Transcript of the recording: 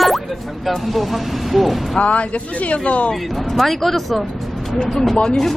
잠깐 한번 확 굽고. 아, 이제 숯이어서 많이 꺼졌어. 좀 많이.